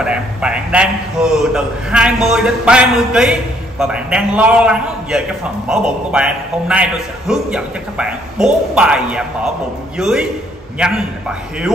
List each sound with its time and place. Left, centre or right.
0.0 s a man's voice: centre